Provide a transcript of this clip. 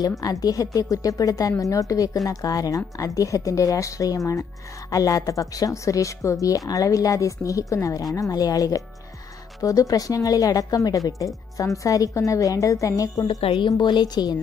അദ്ദേഹത്തെ കുറ്റപ്പെടുത്താൻ മുന്നോട്ട് വെക്കുന്ന കാരണം അദ്ദേഹത്തിന്റെ രാഷ്ട്രീയമാണ്. അല്ലാത്ത പക്ഷം സുരേഷ് ഗോപിയെ അളവില്ലാതെ സ്നേഹിക്കുന്നവരാണ് മലയാളികൾ. പൊതുപ്രശ്നങ്ങളിലടക്കം ഇടപെട്ട് സംസാരിക്കുന്ന, വേണ്ടത് തന്നെക്കൊണ്ട് കഴിയും പോലെ ചെയ്യുന്ന.